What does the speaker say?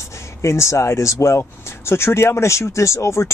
Inside as well. So Trudy, I'm going to shoot this over